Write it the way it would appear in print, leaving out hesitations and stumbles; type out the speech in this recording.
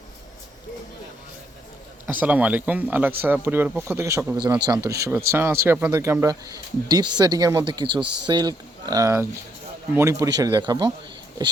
আসসালামু আলাইকুম, আল-আকসা পরিবারের পক্ষ থেকে সকলকে জানাচ্ছি আন্তরিক শুভেচ্ছা। আজকে আপনাদেরকে আমরা ডিপ সেটিংয়ের মধ্যে কিছু সিল্ক মণিপুরি শাড়ি দেখাবো। এই।